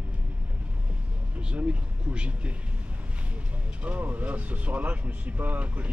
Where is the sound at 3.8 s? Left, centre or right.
Right.